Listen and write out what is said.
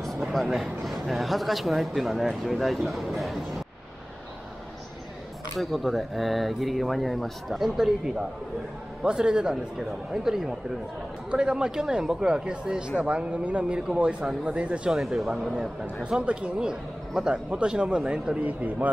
やっぱね、恥ずかしくないっていうのはね、非常に大事なんでね。ということで、ギリギリ間に合いました。エントリーフィーが忘れてたんですけども、エントリーフィー持ってるんですか？これがまあ去年僕らが結成した番組のミルクボーイさんの伝説少年という番組やったんですけど、その時にまた今年の分のエントリーフィーもら